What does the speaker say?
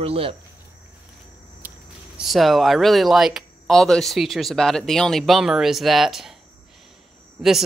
Lip. So I really like all those features about it. The only bummer is that this